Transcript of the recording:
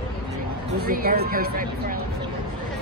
This is the third person. Right before I left.